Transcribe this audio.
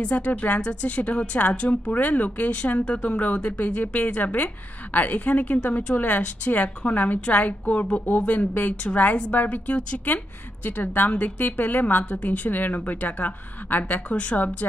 Pizza হাটের branch আছে, সেটা হচ্ছে আজমপুরে। লোকেশন তো তোমরা ওদের পেজে পেয়ে যাবে। আর এখানে কিন্তু আমি চলে আসছি, এখন আমি ট্রাই করব oven baked rice barbecue chicken, যেটার দাম দেখতেই পেলে মাত্র 399 টাকা। আর দেখো সব